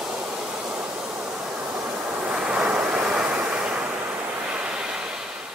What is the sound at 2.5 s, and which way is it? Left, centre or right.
Vehicle, centre.